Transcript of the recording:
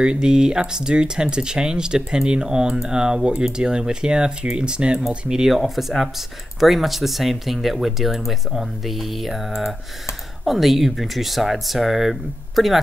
The apps do tend to change depending on what you're dealing with here. A few internet, multimedia, office apps, very much the same thing that we're dealing with on the Ubuntu side. So pretty much